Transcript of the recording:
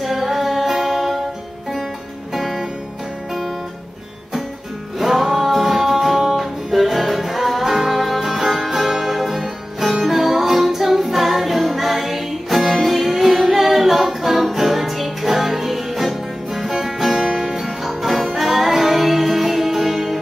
จอ ลองเปิดตา มองท้องฟ้าดูไหม ลืมและลบความกลัวที่เคยมี ออกไป